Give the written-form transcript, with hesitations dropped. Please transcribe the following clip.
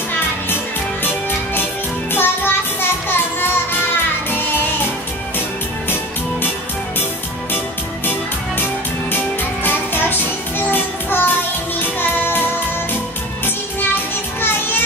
Care poate fi foloasă că mă are. Asta eu și sunt voinică. Cine a zis că